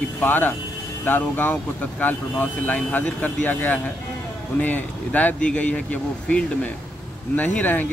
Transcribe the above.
12 दारोगाओं को तत्काल प्रभाव से लाइन हाजिर कर दिया गया है। उन्हें हिदायत दी गई है कि वो फील्ड में नहीं रहेंगे।